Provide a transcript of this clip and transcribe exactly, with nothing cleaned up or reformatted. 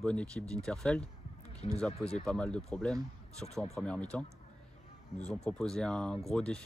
Bonne équipe d'Interfeld qui nous a posé pas mal de problèmes, surtout en première mi-temps. Ils nous ont proposé un gros défi.